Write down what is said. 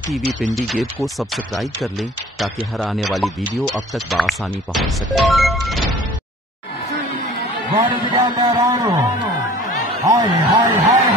TV पिंडी गेब को subscribe कर लें ताकि हर आने वाली वीडियो आप तक बआसानी पहुंच सके। हाय हाय हाय।